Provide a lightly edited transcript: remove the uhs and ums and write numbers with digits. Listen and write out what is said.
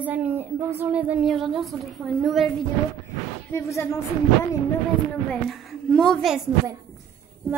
Les amis, bonjour les amis, aujourd'hui on se retrouve pour une nouvelle vidéo. Je vais vous annoncer une bonne et une mauvaise nouvelle. Mauvaise nouvelle. On va